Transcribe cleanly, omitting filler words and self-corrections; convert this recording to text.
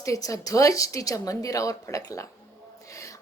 ध्वज तिच्या मंदिरावर फडकला.